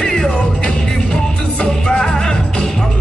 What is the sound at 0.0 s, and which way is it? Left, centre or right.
Music, left.